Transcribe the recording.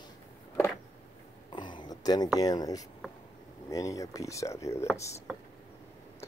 But then again, there's many a piece out here that's